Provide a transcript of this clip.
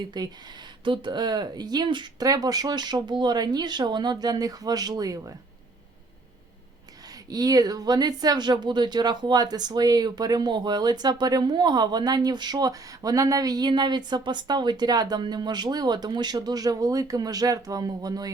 Тут їм треба щось, що було раніше, воно для них важливе. І вони це вже будуть рахувати своєю перемогою. Але ця перемога, вона ні в що, її навіть сопоставить рядом неможливо, тому що дуже великими жертвами воно.